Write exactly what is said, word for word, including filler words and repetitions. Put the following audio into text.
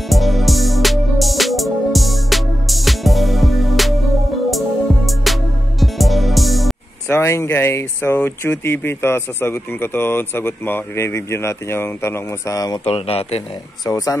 So ayun guys, so Q T V to, sasagutin ko to, sagot mo, i-review natin yung tanong mo sa motor natin eh. So sana